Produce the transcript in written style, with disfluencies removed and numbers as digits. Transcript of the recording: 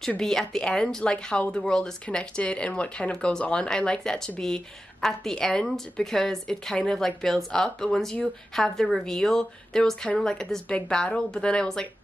to be at the end, like how the world is connected and what kind of goes on. I like that to be at the end because it kind of like builds up. But once you have the reveal, there was kind of like this big battle, but then I was like,